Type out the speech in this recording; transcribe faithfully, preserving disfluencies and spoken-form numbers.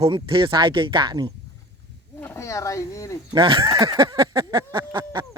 ผมเททรายเกะกะนี่ เทอะไรอย่างนี้นี่ นะ